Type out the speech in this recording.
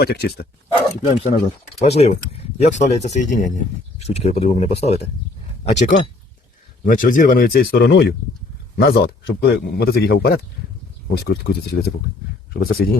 Як чисто. Чіпляємося назад. Важливо, як ставляється соєдинення. Штучки ви по-другому не поставите. А ЧК, значить, розірваною цією стороною назад, щоб коли мотоцикл їхав вперед, ось крутиться сюди цепок, щоб це соєдинення.